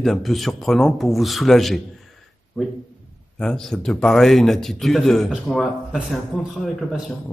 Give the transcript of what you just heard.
Un peu surprenante pour vous soulager. Oui. Hein, ça te paraît une attitude... Tout à fait, parce qu'on va passer un contrat avec le patient.